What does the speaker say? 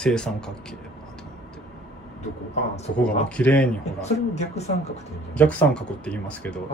正三角形やなと思って。どこ？あ、そこがもう綺麗にほら。それを逆三角って言うんじゃない？逆三角って言いますけど。